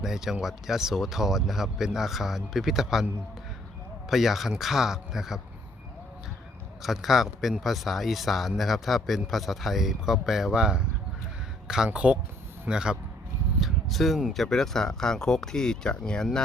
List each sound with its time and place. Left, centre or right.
0.0 s speech: centre
4.1 s speech: centre
6.8 s speech: centre
11.9 s a man's voice: centre
13.6 s speech: centre